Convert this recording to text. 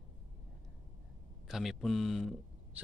Kami pun.